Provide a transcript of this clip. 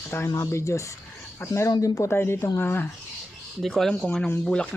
At aking mga videos. At meron din po tayo dito nga, hindi ko alam kung anong bulak.